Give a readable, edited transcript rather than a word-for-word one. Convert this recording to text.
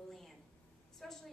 Land, especially.